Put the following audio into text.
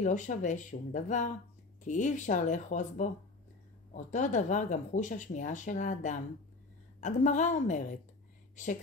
לא שווה שום דבר, כי אי אפשר לאחוז בו. אותו דבר גם חוש השמיעה של האדם. הגמרא אומרת.